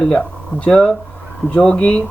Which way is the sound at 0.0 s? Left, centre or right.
Centre.